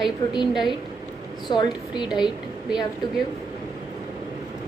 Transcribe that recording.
High protein diet, salt free diet we have to give.